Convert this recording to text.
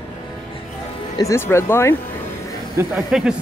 Is this red line? I think this is.